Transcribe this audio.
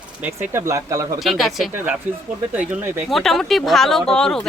Back সাইডটা black colour হবে, কারণ ব্যাক সাইডটা রাফ ইউজ করবে তো এই জন্য এই ব্যাক মোটামুটি ভালো বড়।